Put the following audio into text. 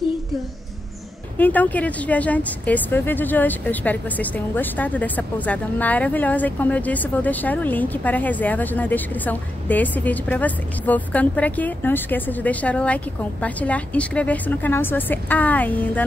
Então, queridos viajantes, esse foi o vídeo de hoje. Eu espero que vocês tenham gostado dessa pousada maravilhosa e, como eu disse, vou deixar o link para reservas na descrição desse vídeo para vocês. Vou ficando por aqui. Não esqueça de deixar o like, compartilhar, inscrever-se no canal se você ainda